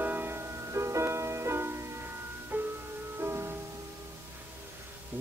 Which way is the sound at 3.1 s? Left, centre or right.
Right.